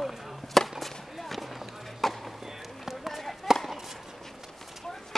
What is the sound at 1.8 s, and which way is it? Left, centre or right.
Chop, centre.